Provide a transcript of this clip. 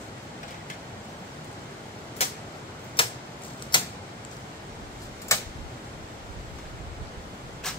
(no speech)